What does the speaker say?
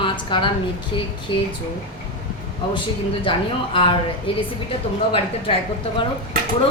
মাছ কারা মেখে খেয়েছো অবশ্যই কিন্তু জানিও। আর এই রেসিপিটা তোমরাও বাড়িতে ট্রাই করতে পারো। করেও।